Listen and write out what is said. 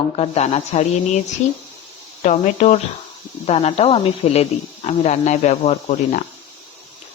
লঙ্কার দানা ছাড়িয়ে নিয়েছি। টমেটোর দানাটাও আমি ফেলে দিই, আমি রান্নায় ব্যবহার করি না।